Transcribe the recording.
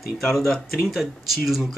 Tentaram dar 30 tiros no